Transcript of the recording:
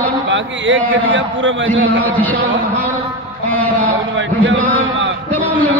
बाकी एक के लिए पूरे मैच में खत्म।